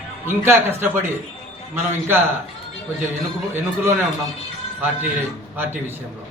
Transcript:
ఇంకా కష్టపడి మనం ఇంకా కొంచెం ఎనుకులోనే ఉన్నాం పార్టీ విషయంలో.